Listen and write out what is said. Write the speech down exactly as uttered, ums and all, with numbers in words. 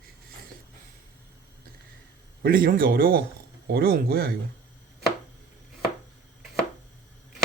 원래 이런 게 어려워. 어려운 거야 이거.